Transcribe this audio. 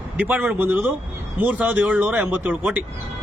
Department ಬಂದಿರೋದು 3,787 ಕೋಟಿ.